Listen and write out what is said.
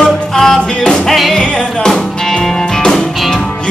Put out his hand.